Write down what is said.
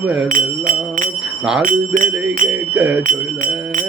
நாலு பேரை கேட்க சொல்ல.